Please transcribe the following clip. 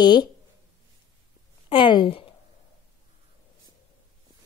L.